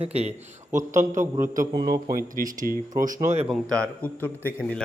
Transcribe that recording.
থেকে অত্যন্ত গুরুত্বপূর্ণ 35টি প্রশ্ন এবং তার উত্তর দেখে নিলাম।